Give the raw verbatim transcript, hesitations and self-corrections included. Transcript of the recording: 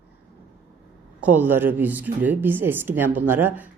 Kolları büzgülü. Biz eskiden bunlara